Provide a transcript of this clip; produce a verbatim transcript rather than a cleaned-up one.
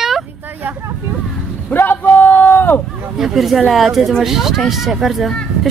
Wiktoria. Brawo! Ja pierdzielę, ty to masz szczęście, bardzo.